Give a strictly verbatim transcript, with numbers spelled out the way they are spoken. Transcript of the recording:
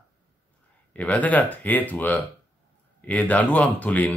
ඒ වැදගත් හේතුව ඒ දඬුවම් තුලින්.